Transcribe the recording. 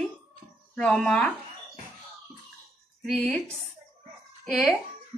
Rama reads a.